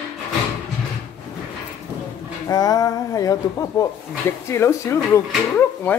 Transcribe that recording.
A hei hotupa pawh dek chi lo sil ruk ruk mai.